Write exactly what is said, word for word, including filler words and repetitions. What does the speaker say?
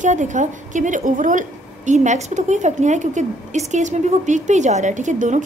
क्या देखा कि मेरे overall E max पे तो कोई इफेक्ट नहीं आया, क्योंकि इस केस में भी वो पीक पे ही जा रहा है, ठीक है, दोनों।